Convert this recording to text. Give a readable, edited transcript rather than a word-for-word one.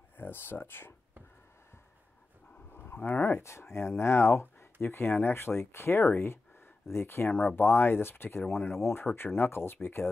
As such. All right, and now you can actually carry the camera by this particular one and it won't hurt your knuckles because